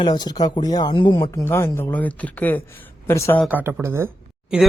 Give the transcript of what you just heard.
மேலே வச்சிருக்கக்கூடிய அன்பும் மட்டும்தான் இந்த உலகத்திற்கு பெருசாக காட்டப்படுது. இதே.